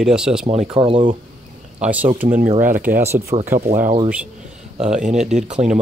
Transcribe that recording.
8SS Monte Carlo. I soaked them in muriatic acid for a couple hours, and it did clean them